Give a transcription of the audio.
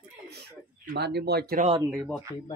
បាននេះមកច្រើននេះមកពី